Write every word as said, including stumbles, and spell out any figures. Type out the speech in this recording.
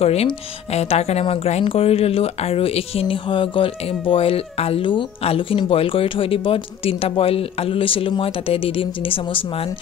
কৰিম, তাৰ কাৰণে মই গ্ৰাইণ্ড কৰি ল'লোঁ। আৰু এইখিনি হৈ গ'ল বইল আলু। আলুখিনি বইল কৰি থৈ দিব। তিনিটা বইল আলু লৈছিলোঁ মই, তাতে দি দিম তিনি চামুচমান।